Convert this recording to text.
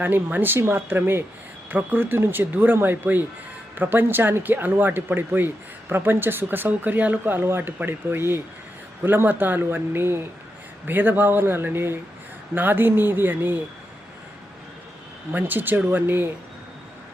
కానీ మనిషి మాత్రమే ప్రకృతి నుంచి దూరం అయిపోయి, ప్రపంచానికి అలవాటు పడిపోయి, ప్రపంచ సుఖ సౌకర్యాలకు అలవాటు పడిపోయి, కులమతాలు అన్నీ, భేదభావనలని, నాది నీది అని, మంచి చెడు అని.